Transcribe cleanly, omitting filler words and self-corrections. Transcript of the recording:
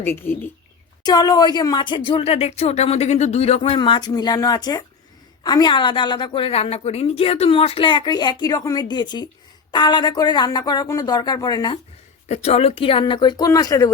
দেখিয়ে দিই। চলো, ওই যে মাছের ঝোলটা দেখছো, ওটার মধ্যে কিন্তু দুই রকমের মাছ মিলানো আছে। আমি আলাদা আলাদা করে রান্না করিনি, যেহেতু মশলা একই একই রকমের দিয়েছি, তা আলাদা করে রান্না করার কোনো দরকার পড়ে না। তো চলো কি রান্না করি, কোন মাছটা দেবো?